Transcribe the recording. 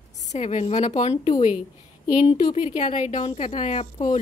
7, 1 upon 2a into फिर क्या write down करना है आपको?